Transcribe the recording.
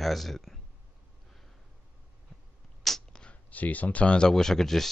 Has it. See, sometimes I wish I could just